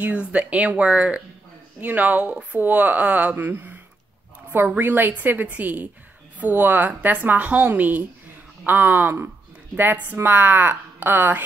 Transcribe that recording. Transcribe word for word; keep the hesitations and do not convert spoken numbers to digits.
Use the N-word, you know, for um for relativity, for that's my homie, um, that's my uh.